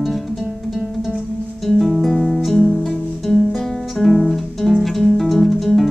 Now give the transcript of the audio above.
(no speech)